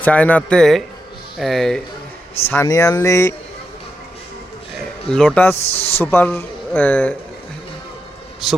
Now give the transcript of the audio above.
চায়নাতে সানিয়ানলি lotus super.